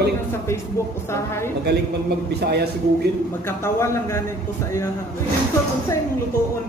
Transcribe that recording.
Sa Facebook usahay. Magaling man magbisaya si Google. Magkatawa lang gani ko sa iya. Uy, Dimsot, unsa imong lutuon?